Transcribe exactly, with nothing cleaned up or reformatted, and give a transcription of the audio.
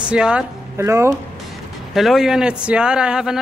C R. Hello? Hello, U N H C R. I have another.